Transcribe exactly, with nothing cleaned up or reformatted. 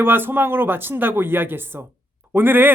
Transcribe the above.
와 소망으로 마친다고 이야기했어. 오늘은.